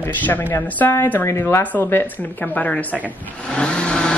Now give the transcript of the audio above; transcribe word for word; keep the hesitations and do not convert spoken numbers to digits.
I'm just shoving down the sides, and we're gonna do the last little bit. It's gonna become butter in a second.